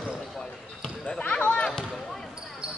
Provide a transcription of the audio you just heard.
打好啊！